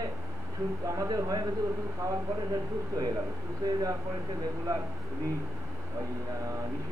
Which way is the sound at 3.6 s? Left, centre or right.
Right.